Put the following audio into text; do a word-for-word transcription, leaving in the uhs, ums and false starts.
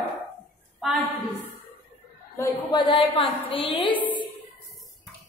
પાંત્રીસ. લખ્યું બધાએ પાંત્રીસ?